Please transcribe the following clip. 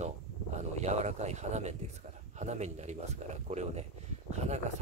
の柔らかい花芽ですから、花芽になりますから、これをね、花が咲